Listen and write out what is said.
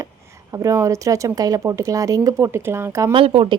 அப்புறம் ருத்ராட்சம் கையில் போட்டுக்கலாம், ரிங்கு போட்டுக்கலாம், கம்மல் போட்டு.